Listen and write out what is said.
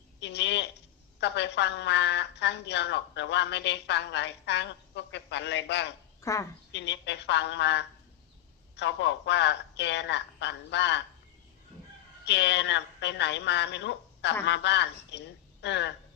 ทีนี้ก็ไปฟังมาครั้งเดียวหรอกแต่ว่าไม่ได้ฟังหลายครั้งก็แกฝันอะไรบ้าง ค่ะ ทีนี้ไปฟังมา เขาบอกว่าแกน่ะฝันว่า แกน่ะ ไปไหนมาไม่รู้กลับมาบ้านเห็น เออ